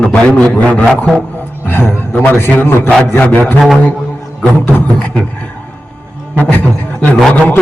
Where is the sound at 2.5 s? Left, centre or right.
Left.